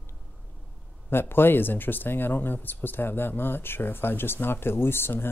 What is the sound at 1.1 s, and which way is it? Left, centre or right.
Speech, left.